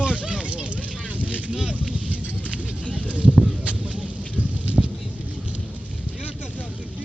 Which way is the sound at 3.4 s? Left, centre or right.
Right.